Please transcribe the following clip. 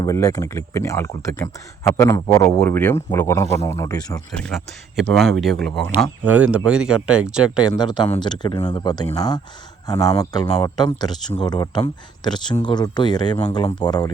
Bell ஐக்கனை click பண்ணி all கொடுத்துருக்கேன். அப்போ நம்ம போடுற ஒவ்வொரு வீடியோவும் உங்களுக்கு உடனுக்குடன் நோட்டிஃபிகேஷன் வரும், சரிங்களா? இப்போ வாங்க வீடியோக்குள்ளே போகலாம். அதாவது இந்த பகுதி கரெக்டாக எக்ஸாக்டாக எந்த இடத்த அமைஞ்சிருக்கு அப்படின்னு வந்து பார்த்தீங்கன்னா, நாமக்கல் மாவட்டம் திருச்செங்கோடு வட்டம், திருச்செங்கோடு டு இறையமங்கலம் போகிற வழி.